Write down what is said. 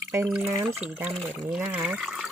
เป็นน้ำสีดำแบบนี้นะคะ